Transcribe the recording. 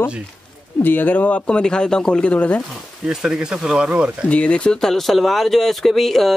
जी जी, अगर वो आपको मैं दिखा देता हूँ खोल के थोड़ा सा। ये इस तरीके से सलवार में वर्क है। जी, देख सकते हो सलवार जो है इसके भी।